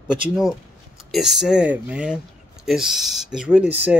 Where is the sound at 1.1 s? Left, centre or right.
Centre.